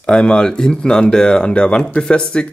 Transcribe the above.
Einmal hinten an der Wand befestigt.